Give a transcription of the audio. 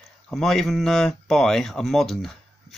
I might even buy a modern